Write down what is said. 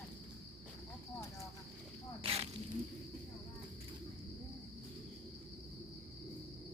โอ้พ่อดอกอ่ะพ่อดอก